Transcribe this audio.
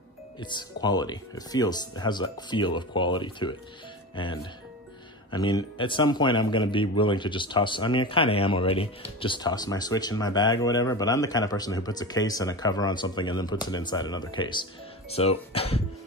It's quality. It has that feel of quality to it. And I mean, at some point I'm going to be willing to just toss, I mean, I kind of am already, just toss my Switch in my bag or whatever, but I'm the kind of person who puts a case and a cover on something and then puts it inside another case. So